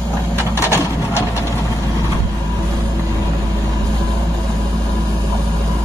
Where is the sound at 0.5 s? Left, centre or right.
Left.